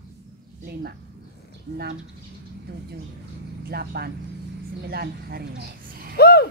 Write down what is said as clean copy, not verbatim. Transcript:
5, 6, 7, 8, 9, relax.